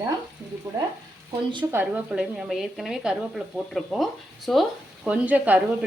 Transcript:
இது கூட கொஞ்சம் கருவேப்பிலையும், நம்ம ஏற்கனவே கருவேப்பிலை போட்டிருக்கோம். ஸோ கொஞ்சம் கருவேப்பிலை.